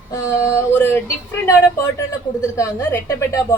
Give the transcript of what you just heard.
ஒரு டிஃப்ரெண்டான பேட்டர்னில் கொடுத்துருக்காங்க. ரெட்டபெட்டா.